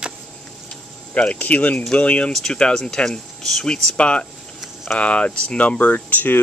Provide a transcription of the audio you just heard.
Got a Keiland Williams 2010 Sweet Spot. It's number 2.